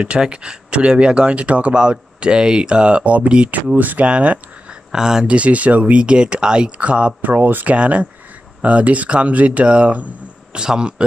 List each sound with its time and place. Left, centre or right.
0.0 s speech: right
3.7 s speech: right
4.0 s speech: right
4.9 s speech: centre
5.2 s speech: right
7.2 s speech: right
7.7 s speech: right
10.5 s speech: right